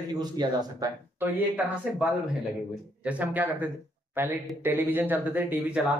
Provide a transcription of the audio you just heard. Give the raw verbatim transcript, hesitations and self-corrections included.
Use किया जा सकता है। तो ये एक तरह से बल्ब है लगे हुए, जैसे हम क्या करते थे पहले टेलीविजन चलते थे, टीवी चला।